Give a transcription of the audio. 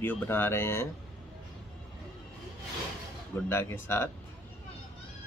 Video बना रहे हैं गुड्डा के साथ।